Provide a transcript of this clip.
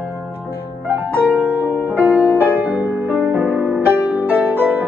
(no speech)